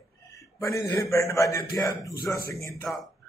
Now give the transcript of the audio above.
पहले जैसे बैंड बाजे थे, आज दूसरा संगीत था।